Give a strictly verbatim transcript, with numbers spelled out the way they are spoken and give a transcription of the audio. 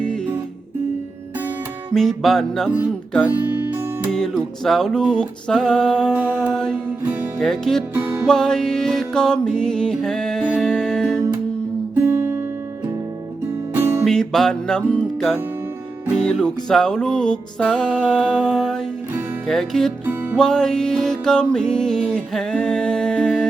มีบ้านนำกัน มีลูกสาวลูกชาย แค่คิดไว้ก็มีแฮง มีบ้านนำกัน มีลูกสาวลูกชาย แค่คิดไว้ก็มีแฮ